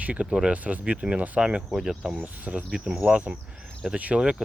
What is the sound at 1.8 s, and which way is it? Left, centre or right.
Speech, centre.